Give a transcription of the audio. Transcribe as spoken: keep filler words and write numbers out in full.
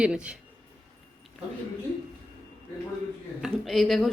এনেছি। এই দেখো।